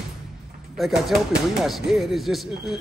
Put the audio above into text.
Like I tell people, you're not scared. It's just,